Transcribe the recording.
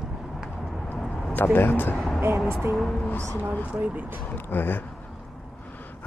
Tá aberta? É, mas tem um sinal de proibido. É.